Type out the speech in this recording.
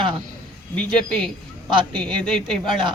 BJP party ఏదైతే ఇవాళ